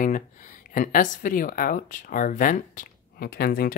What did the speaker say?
And S-video out, our vent in Kensington.